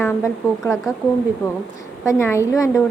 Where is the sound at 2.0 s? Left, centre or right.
Centre.